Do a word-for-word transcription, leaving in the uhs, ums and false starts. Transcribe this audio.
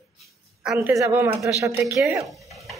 আনতে যাব মাদ্রাসা থেকে।